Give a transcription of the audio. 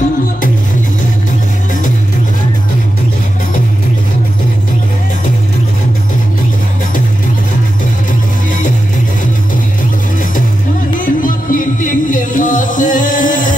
ଟିକେ ମତେ।